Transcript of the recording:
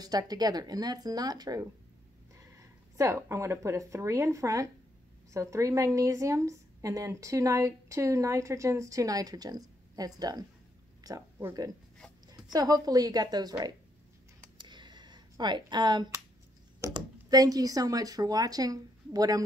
Stuck together, and that's not true. So I'm going to put a 3 in front, so 3 magnesiums, and then two nitrogens, 2 nitrogens. That's done. So we're good. So hopefully you got those right. All right. Thank you so much for watching. What I'm